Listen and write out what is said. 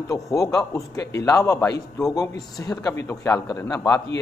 तो होगा, उसके अलावा भाई लोगों की सेहत का भी तो ख्याल करें ना। बात ये।